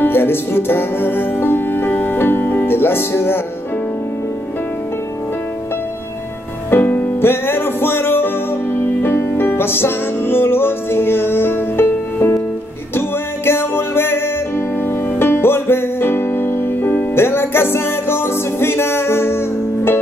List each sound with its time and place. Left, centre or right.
0.0 s music: left
6.7 s music: left
13.5 s music: left